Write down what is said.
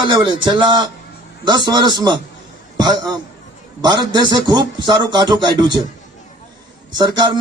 લેવલે છેલ્લા 10 વર્ષમાં ભારત દેશે ખૂબ સારું કાઠું કાઢ્યું છે. સરકાર.